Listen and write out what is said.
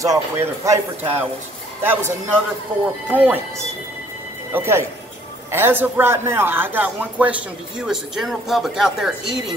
Off with or paper towels. That was another 4 points. Okay, as of right now, I got one question to you as the general public out there eating.